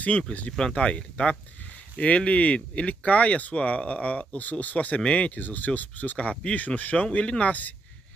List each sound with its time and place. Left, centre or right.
0.3 s speech: left